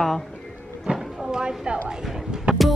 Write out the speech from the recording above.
Oh, I felt like it.